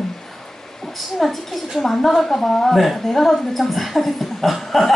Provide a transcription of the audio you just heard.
혹시나 티켓이 좀 안 나갈까봐 네. 내가라도 몇 장 사야겠다.